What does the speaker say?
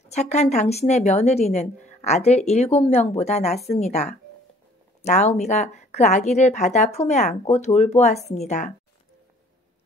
착한 당신의 며느리는 아들 7명보다 낫습니다. 나오미가 그 아기를 받아 품에 안고 돌보았습니다.